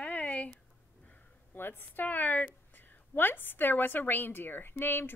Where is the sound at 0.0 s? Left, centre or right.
Centre.